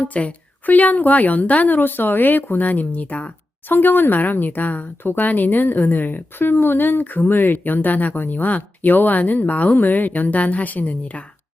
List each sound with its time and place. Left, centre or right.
0.1 s a woman's voice: left
3.7 s a woman's voice: left